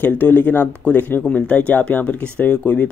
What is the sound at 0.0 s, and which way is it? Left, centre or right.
Speech, left.